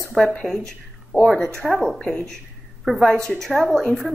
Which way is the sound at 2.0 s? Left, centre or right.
Centre.